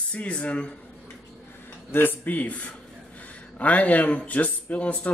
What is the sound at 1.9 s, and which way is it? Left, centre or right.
Speech, left.